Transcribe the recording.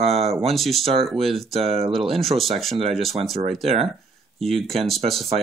Once you start with the little intro section that I just went through right there, you can specify